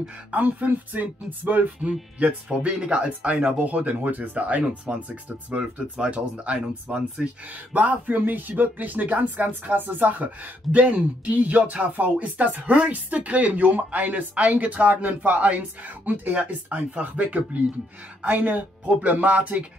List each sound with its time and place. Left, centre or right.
0.3 s speech: right
2.1 s speech: right
7.7 s speech: right